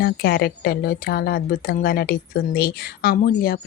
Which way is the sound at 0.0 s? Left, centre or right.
Left.